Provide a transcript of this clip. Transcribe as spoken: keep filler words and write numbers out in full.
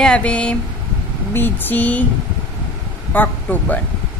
આવે બીજી ઓક્ટોબર.